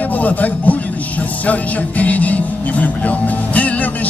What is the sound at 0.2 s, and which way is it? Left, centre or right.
A man's voice, left.